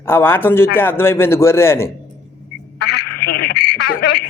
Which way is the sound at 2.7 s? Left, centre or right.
Left.